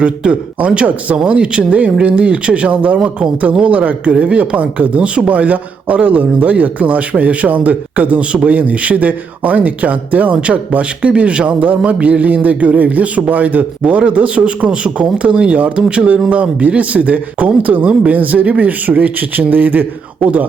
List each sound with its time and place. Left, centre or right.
0.0 s a man's voice: right
11.2 s speech: right
11.4 s a man's voice: right
12.2 s speech: right
14.1 s a man's voice: right
20.1 s speech: right